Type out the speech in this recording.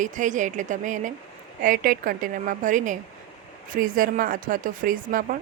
થઈ જાય એટલે તમે એને એરટાઈટ કન્ટેનરમાં ભરીને ફ્રીઝરમાં અથવા તો ફ્રીઝમાં પણ.